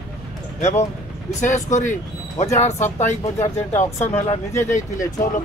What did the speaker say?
ଏବଂ ବିଶେଷ କରି ବଜାର, ସାପ୍ତାହିକ ବଜାର ଯେନ୍ଟା ଅକ୍ସନ୍ ହେଲା, ନିଜେ ଯାଇଥିଲେ 6 ଲକ୍ଷ।